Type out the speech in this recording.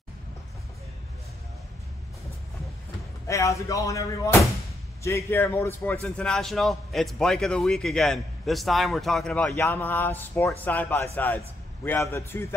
Hey, how's it going, everyone? Jake here at Motorsports International. It's Bike of the Week again. This time we're talking about Yamaha Sport Side-by-Sides. We have the